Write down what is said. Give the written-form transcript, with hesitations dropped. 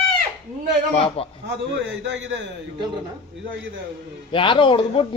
ಪಾಪ. ಅದು ಇದಾಗಿದೆ, ಇದಾಗಿದೆ. ಯಾರೋ ಹೊಡೆದ್ಬಿಟ್ಟು.